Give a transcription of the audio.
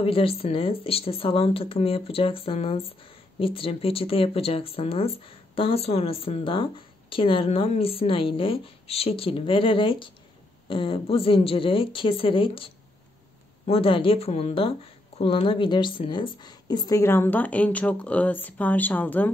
Yapabilirsiniz. İşte salon takımı yapacaksanız, vitrin peçete yapacaksanız daha sonrasında kenarına misina ile şekil vererek bu zinciri keserek model yapımında kullanabilirsiniz. Instagram'da en çok sipariş aldığım